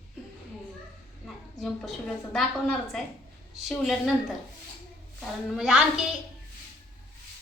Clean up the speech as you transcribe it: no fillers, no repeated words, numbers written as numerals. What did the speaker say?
नाही, जम्पर शिवल्याचं दाखवणारच आहे शिवल्यानंतर, कारण म्हणजे आणखी.